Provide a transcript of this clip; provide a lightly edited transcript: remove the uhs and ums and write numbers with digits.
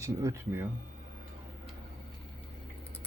İçin ötmüyor.